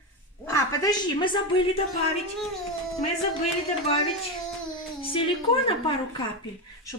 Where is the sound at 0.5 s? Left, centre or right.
Centre.